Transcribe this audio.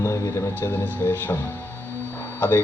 വിരമിച്ചതിന് ശേഷം.